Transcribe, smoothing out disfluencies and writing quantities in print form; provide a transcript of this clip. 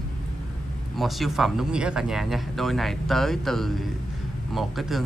Một siêu phẩm đúng nghĩa cả nhà nha. Đôi này tới từ một cái thương.